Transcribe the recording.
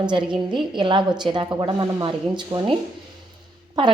జరిగింది. ఇలాగ వచ్చేదాకా కూడా మనం మరిగించుకొని.